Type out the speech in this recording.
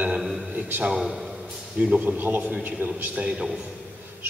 Ik zou nu nog een half uurtje willen besteden of